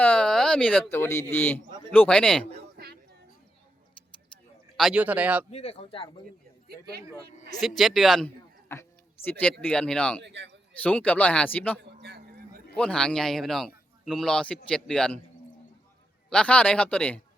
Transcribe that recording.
อ มีแต่ตัวดีๆ ลูกไผนี่ อายุเท่าไหร่ครับ 17 เดือน อ่ะ 17 เดือนพี่น้อง สูงเกือบ 150 เนาะ โคนหางใหญ่ครับพี่น้อง หนุ่มหล่อ 17 เดือน ราคาใดครับตัวนี้